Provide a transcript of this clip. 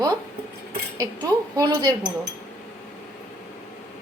একটু হলুদের গুঁড়ো।